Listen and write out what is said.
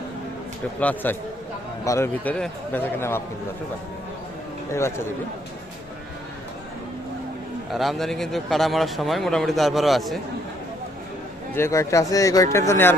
একটু প্লাস চাই, 12-র ভিতরে বেচা কেনা মাপ কিন্তু দর্শক এই বাচ্চা দুটি। আর আমদানি কিন্তু কাড়া মারার সময় মোটামুটি তারপরেও আছে, যে কয়েকটা আছে এই কয়েকটা তো নেওয়ার।